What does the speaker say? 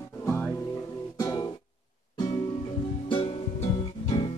Mahery fo.